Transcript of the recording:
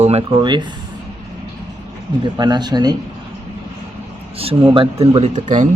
Microwave. Dia panas ni. Semua button boleh tekan.